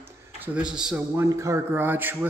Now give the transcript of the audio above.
So this is a one-car garage with